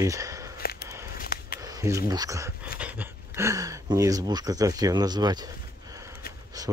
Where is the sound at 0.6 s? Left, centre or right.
Left.